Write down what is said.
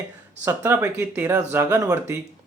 17पैकी 13 जागांवरती.